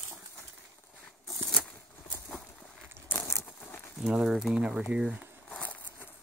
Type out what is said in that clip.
There's another ravine over here.